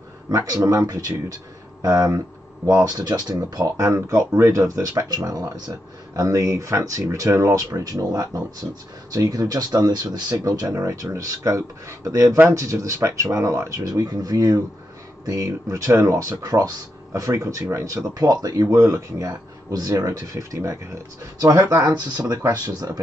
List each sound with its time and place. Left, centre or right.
0.3 s speech: right
10.8 s speech: right
18.1 s speech: right